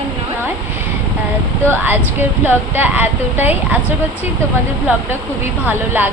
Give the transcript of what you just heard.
নয়। তো আজকের ভ্লগটা এতটাই। আশা করছি তোমাদের ভ্লগটা খুবই ভালো লাগবে।